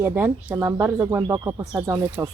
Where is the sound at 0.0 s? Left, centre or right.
Centre.